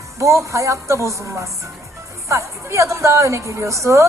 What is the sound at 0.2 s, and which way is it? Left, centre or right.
A woman's voice, right.